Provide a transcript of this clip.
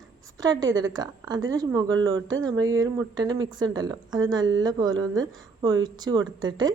Spread ചെയ്തെടുക്കുക. അതിന് മുകളിലോട്ട് നമ്മൾ ഈ ഒരു മുട്ടേന്റെ മിക്സ് ഉണ്ടല്ലോ, അത് നല്ല പോലെ ഒന്ന് ഒഴിച്ച് കൊടുത്തിട്ട്.